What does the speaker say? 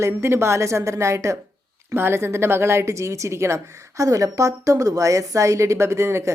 എന്തിന് ബാലചന്ദ്രന്റെ മകളായിട്ട് ജീവിച്ചിരിക്കണം? അതുപോലെ 19 വയസ്സായില്ലടി ബബിത നിനക്ക്.